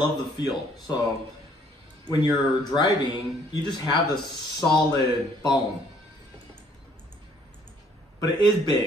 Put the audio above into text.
Love the feel. So when you're driving, you just have this solid bone. But it is big.